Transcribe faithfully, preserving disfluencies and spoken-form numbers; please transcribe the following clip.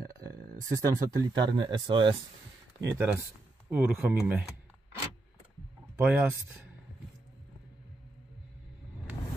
System satelitarny S O S. I teraz uruchomimy pojazd.